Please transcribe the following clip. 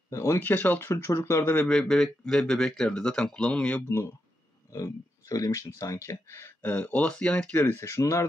12 yaş altı çocuklarda ve bebeklerde zaten kullanılmıyor. Bunu söylemiştim sanki. Olası yan etkileri ise şunlar.